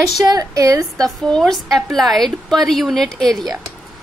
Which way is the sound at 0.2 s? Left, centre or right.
Right.